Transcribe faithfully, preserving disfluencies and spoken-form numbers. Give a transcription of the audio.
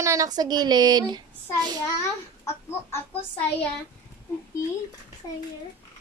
Anak sa gilid. Saya, ako, ako saya. Hindi, saya.